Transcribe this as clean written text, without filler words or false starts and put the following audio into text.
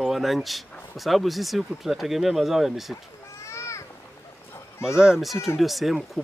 Wananchi, kwa sababu sisi huku tunategemea mazao ya misitu. Mazao ya misitu ndio sehemu kubwa.